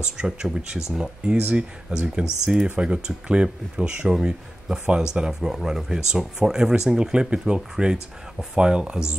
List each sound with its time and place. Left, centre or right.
0.0 s speech: centre
1.4 s speech: right